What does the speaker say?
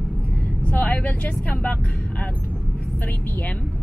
So I will just come back at 3 p.m.